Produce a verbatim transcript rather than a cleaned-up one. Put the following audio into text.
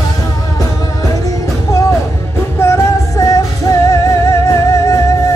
Fighting for.